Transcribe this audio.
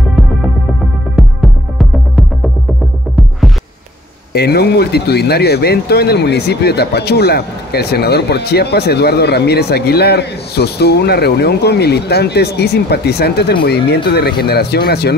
En un multitudinario evento en el municipio de Tapachula, el senador por Chiapas, Eduardo Ramírez Aguilar, sostuvo una reunión con militantes y simpatizantes del Movimiento de Regeneración Nacional.